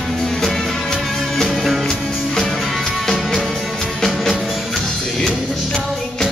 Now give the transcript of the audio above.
岁月的少。